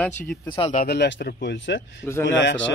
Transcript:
Chigitni sal dadillashtirib qo'yilsa, Bizdan yaxshiroq.